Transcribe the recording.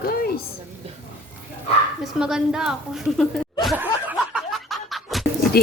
Guys, mas maganda ako. Hindi.